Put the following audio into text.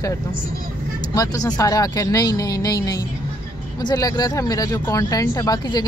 कर दूँ। मत तुसें सारे आखे नहीं नहीं नहीं नहीं। मुझे लग रहा था मेरा जो कंटेंट है बाकी जगह।